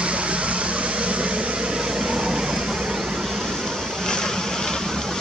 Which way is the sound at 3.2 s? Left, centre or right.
Centre.